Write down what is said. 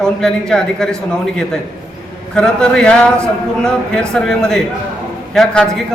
Town प्लॅनिंगचे अधिकारी सुनावणी घेत आहेत. खरं तर ह्या संपूर्ण फेर सर्वेमध्ये ह्या खाजगी.